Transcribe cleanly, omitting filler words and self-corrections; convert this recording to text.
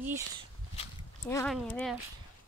Widzisz? Ja nie wierzę.